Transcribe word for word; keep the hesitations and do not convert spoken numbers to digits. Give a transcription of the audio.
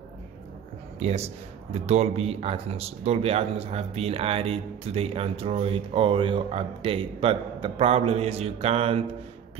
Yes, the Dolby Atmos. Dolby Atmos have been added to the Android Oreo update, but the problem is you can't.